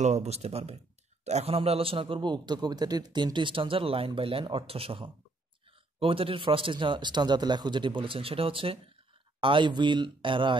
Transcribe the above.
ভালোভাবে বুঝতে পারবে। তো এখন আমরা আলোচনা করব উক্ত কবিতাটির তিনটি স্টানজার line by line অর্থসহ। কবিতাটির ফার্স্ট স্টানজাতে লেখক যেটি বলেছেন সেটা হচ্ছে, I will.